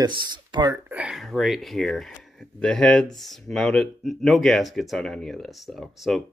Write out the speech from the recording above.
This part right here, the heads mounted, no gaskets on any of this though. So